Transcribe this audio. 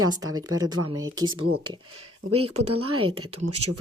Ставить перед вами якісь блоки. Ви їх подолаєте, тому що